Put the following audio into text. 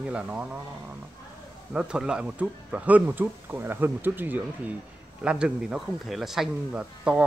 Như là nó thuận lợi một chút và hơn một chút, có nghĩa là hơn một chút dinh dưỡng thì lan rừng thì nó không thể là xanh và to.